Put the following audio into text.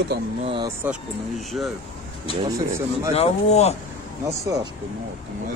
Там на Сашку наезжают. Пошли Да нет. все нахер. Кого? На Сашку, ну вот.